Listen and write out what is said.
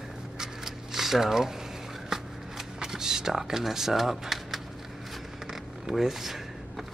So, stocking this up with